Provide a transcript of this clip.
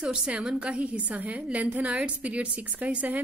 और 7 का ही हिस्सा हैं, लेंथेनाइड्स पीरियड 6 का हिस्सा है,